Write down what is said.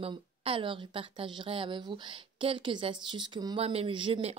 Alors, je partagerai avec vous quelques astuces que moi-même je mets.